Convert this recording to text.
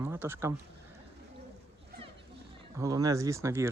Матушкам. Головне, звісно, вірити.